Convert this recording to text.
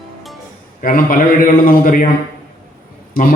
കാരണം പല വീടുകളിലും നമുക്കറിയാം. നമ്മൾ.